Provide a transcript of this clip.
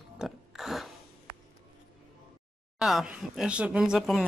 Tak. A, jeszcze bym zapomniała.